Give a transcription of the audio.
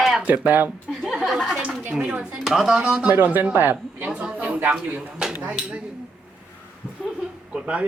7 แต้ม โดนเส้นยังไม่โดนเส้น ต่อต่อต่อ ไม่โดนเส้น8 ยังดำอยู่ยังดำ ได้อยู่ได้อยู่ กดมา